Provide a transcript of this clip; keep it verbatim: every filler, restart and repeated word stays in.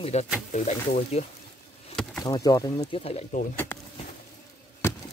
Bị đặt tới bánh trôi chưa? Xong rồi cho nhưng mà chưa thấy bánh trôi.